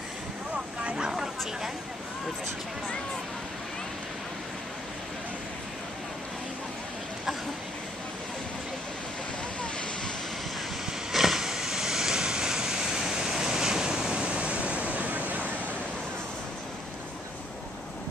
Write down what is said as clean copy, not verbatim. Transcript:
I'm not. With Tegan? With Tegan.